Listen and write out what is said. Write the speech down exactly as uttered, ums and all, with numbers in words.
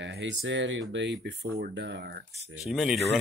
He said he'll be before dark. So, so you may need to run.